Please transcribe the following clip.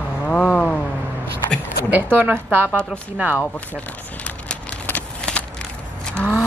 Oh. Esto no está patrocinado, por si acaso.